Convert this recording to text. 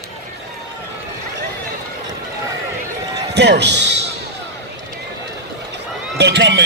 First, the drum.